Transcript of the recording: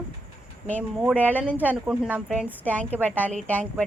మేము 3 ఏళ్ల నుంచి అనుకుంటున్నాం ఫ్రెండ్స్, ట్యాంక్ పెట్టాలి, ట్యాంక్.